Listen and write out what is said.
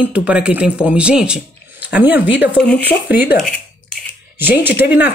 Para quem tem fome. Gente, a minha vida foi muito sofrida. Gente, teve Natal.